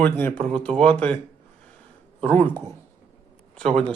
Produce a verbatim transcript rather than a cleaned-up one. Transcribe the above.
Сьогодні приготувати рульку. Сьогодні.